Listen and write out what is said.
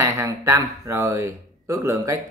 Hàng trăm rồi ước lượng cái.